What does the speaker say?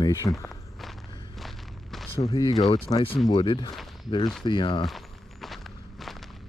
So here you go. It's nice and wooded. There's the